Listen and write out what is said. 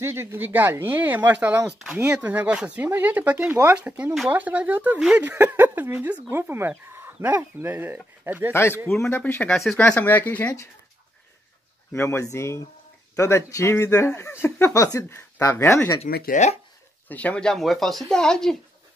Vídeo de galinha, mostra lá uns pintos, uns negócios assim. Mas, gente, é pra quem gosta. Quem não gosta vai ver outro vídeo. Me desculpa, mas, né? Tá escuro, mas dá pra enxergar. Vocês conhecem a mulher aqui, gente? Meu mozinho. Toda tímida. Tá vendo, gente, como é que é? Você chama de amor, é falsidade.